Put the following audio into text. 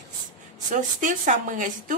So still sama kat situ.